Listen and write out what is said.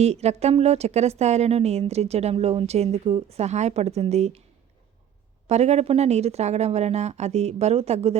రక్తంలో చక్కెర స్థాయిలను నియంత్రించడంలో ఉంచేందుకు సహాయపడుతుంది. పరగడుపున నీరు త్రాగడం వలన అది బరువు తగ్గుదల.